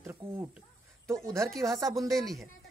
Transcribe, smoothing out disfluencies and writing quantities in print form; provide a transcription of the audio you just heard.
चित्रकूट, तो उधर की भाषा बुंदेली है।